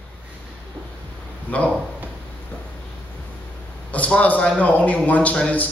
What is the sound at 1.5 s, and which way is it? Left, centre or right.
Speech, centre.